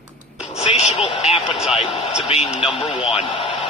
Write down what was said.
Insatiable appetite to be number one.